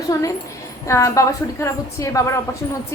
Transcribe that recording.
শোনেন, বাবার শরীর খারাপ হচ্ছে, বাবার অপারেশন হচ্ছে।